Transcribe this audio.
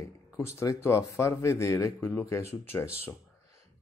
Costretto a far vedere quello che è successo.